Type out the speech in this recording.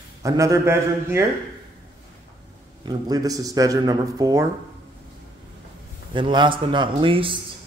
Another bedroom here. I believe this is bedroom number 4. And last but not least,